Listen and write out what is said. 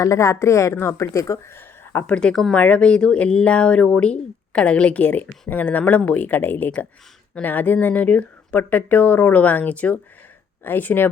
നല്ല രാത്രിയായിരുന്നു. അപ്പോഴത്തേക്കും മഴ പെയ്തു. എല്ലാവരും ഓടി കടകളിൽ കയറി. അങ്ങനെ നമ്മളും പോയി കടയിലേക്ക്. അങ്ങനെ ആദ്യം തന്നെ ഒരു പൊട്ടറ്റോ റോള് വാങ്ങിച്ചു. ഐഷുവിനെ.